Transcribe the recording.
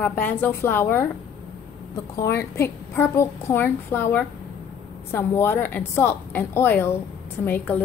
Garbanzo flour, the pink purple corn flour, some water and salt and oil to make a